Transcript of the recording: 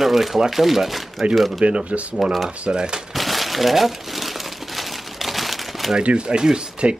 Don't really collect them, but I do have a bin of just one-offs that I have. And I do take